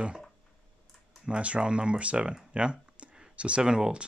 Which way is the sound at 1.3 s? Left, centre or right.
Right.